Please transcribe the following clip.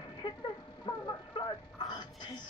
There's so much blood. Oh,